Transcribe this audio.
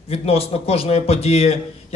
Відносно кожної події.